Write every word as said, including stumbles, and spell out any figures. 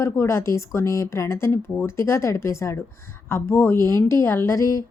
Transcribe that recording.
కూడా తీసుకుని ప్రణతిని పూర్తిగా తడిపేశాడు. అబ్బో ఏంటి అల్లరి?